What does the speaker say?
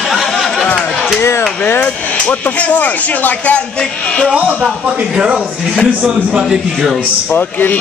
God damn, man. What the fuck? Can't say shit like that and think they're all about fucking girls, dude. This song's about icky girls. Fucking